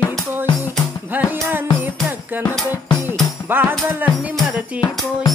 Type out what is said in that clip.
పోయి భయాన్ని ప్రక్కన పెట్టి బాధలన్నీ మరచిపోయి.